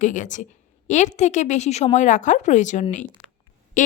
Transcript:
গেছে। এর থেকে বেশি সময় রাখার প্রয়োজন নেই।